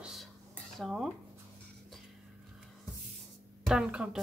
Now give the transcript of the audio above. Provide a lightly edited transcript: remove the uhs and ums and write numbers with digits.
So. Dann kommt